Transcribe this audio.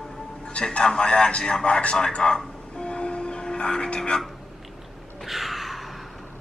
Sittenhän mä jäin siihen vähäksi aikaa ja yritin vielä.